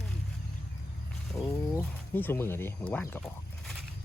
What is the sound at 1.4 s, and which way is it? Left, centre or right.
Speech, centre.